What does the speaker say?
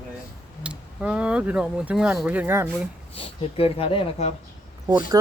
เออพี่น้องมึงทีมงานก็เฮ็ดงานมึง เห็ดเกินขาแดงนะครับ โหดเกิน